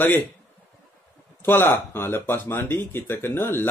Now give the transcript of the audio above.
Lagi. Tuala. Ha, lepas mandi kita kena.